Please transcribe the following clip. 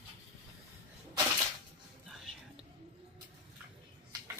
Oh, shoot.